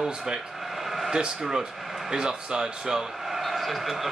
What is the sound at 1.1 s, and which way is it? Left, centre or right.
A man's voice, centre.